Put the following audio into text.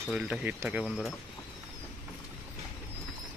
শরীরটা হিট থাকে বন্ধুরা।